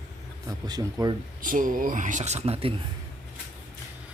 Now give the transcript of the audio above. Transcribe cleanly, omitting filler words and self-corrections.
Tapos yung cord. So, isaksak natin.